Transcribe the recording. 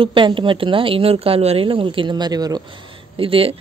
Pant மட்டும்தான், இன்னொரு கால் வரையில் உங்களுக்கு இந்த மாதிரி வரும். இது.